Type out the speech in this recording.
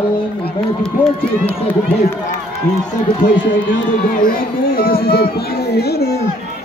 American Fork taking second place. In second place right now, they got one more. This is their final runner.